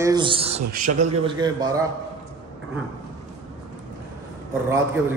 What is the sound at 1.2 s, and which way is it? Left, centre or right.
Speech, centre.